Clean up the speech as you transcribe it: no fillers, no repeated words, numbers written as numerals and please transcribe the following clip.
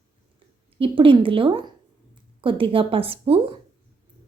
ఇప్పుడు ఇందులో కొద్దిగా పసుపు,